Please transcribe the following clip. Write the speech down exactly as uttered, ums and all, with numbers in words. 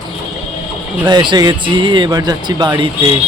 আমরা এসে গেছি, এবার যাচ্ছি বাড়িতে।